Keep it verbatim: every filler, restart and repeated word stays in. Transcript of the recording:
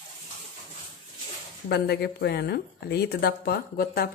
ಬಂದಗೆ ಪೋಯಾನು ಅಲ್ಲಿ ಈತ ದಪ್ಪ ಗೊತ್ತಾ.